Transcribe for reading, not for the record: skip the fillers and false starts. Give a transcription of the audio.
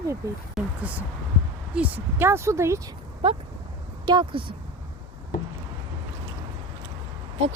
Bebeğim kızım. Yesin. Gel su da iç. Bak. Gel kızım. Bak.